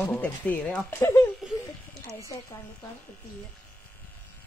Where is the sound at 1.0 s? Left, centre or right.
Left.